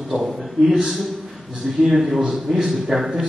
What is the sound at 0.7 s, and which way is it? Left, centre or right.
A man's voice, centre.